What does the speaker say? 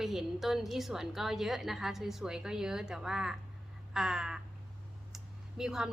เห็นต้นที่สวนก็เยอะนะคะ สวยๆก็เยอะแต่ว่า มีความ